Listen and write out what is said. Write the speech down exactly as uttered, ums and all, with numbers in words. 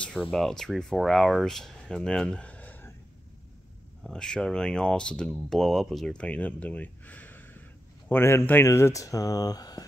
For about three, four hours, and then uh, shut everything off so it didn't blow up as we were painting it. But then we went ahead and painted it. Uh,